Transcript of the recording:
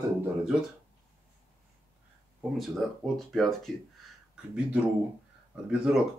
Удар идет, помните, да, от пятки к бедру, от бедра к